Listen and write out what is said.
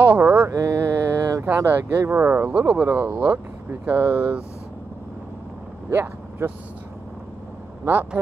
Saw her and kind of gave her a little bit of a look because, yeah, just not paying.